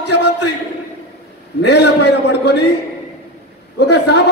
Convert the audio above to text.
ముఖ్యమంత్రి నేలపైన పడుకొని ఒక.